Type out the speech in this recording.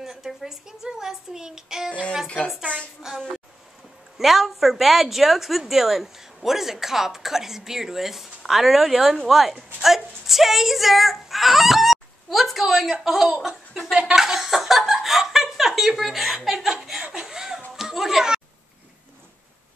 Their first games were last week, and wrestling starts, Now for bad jokes with Dylan. What does a cop cut his beard with? I don't know, Dylan. What? A taser! Ah! What's going? Oh, that. I thought you were. I thought. Okay.